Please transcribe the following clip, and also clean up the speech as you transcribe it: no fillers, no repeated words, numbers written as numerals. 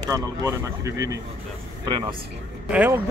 Kanal gore na krivini pre naselja. Evo.